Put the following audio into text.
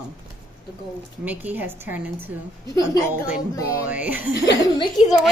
The gold. Mickey has turned into a golden boy. Mickey's a